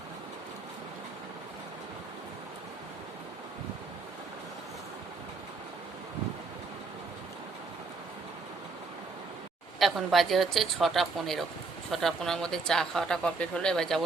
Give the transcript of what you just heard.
এখন বাজে হচ্ছে 6:15। 6:15-র মধ্যে চা খাওয়াটা কমপ্লিট হলো। এবার যাবো।